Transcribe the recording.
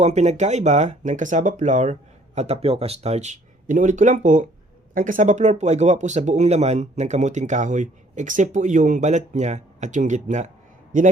Ang pinagkaiba ng cassava flour at tapioca starch. Inuulit ko lang po, ang cassava flour po ay gawa po sa buong laman ng kamuting kahoy, except po yung balat niya at yung gitna.